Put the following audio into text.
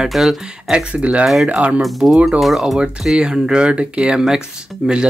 Metal X Glide armour boot और over 300 kmx मिल।